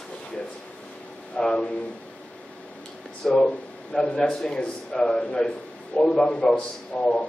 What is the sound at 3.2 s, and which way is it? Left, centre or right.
A man's voice, centre.